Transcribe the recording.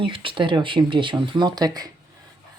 4,80 motek.